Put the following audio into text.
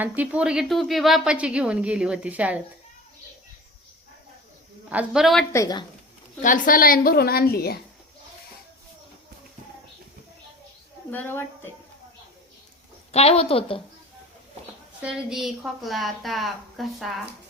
आणि ती पोरगी टोपी बापाची घेऊन गेली होती शाळेत. आज बरं वाटतंय का? काल सलाईन भरून आणली या. बरं वाटतंय. काय होत होत? सर्दी, खोकला, ताप, घसा.